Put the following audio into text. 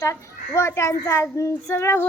व त्यांचा सगळं.